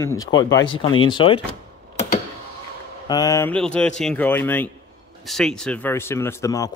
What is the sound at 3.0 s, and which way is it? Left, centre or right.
A man's voice, centre.